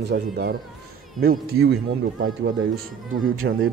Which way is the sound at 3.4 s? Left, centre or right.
Right.